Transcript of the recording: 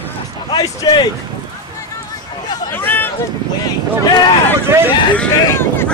Nice, Jake! Yeah!